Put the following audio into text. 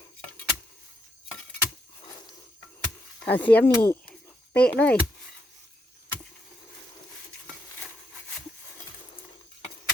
ถ้าเสียมนี่เป๊ะเลย